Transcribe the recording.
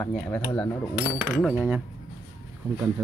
Nhẹ vậy thôi là nó đủ cứng rồi nha anh em, không cần phải.